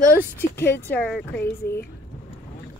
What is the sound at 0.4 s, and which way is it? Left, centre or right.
Speech, centre.